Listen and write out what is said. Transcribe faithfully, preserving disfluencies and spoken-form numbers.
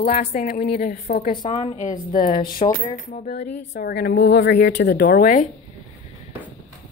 The last thing that we need to focus on is the shoulder mobility. So we're gonna move over here to the doorway.